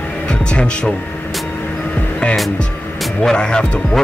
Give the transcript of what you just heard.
Potential and what I have to work.